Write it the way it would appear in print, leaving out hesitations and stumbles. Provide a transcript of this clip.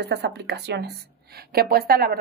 Estas aplicaciones. Que puesta la verdad.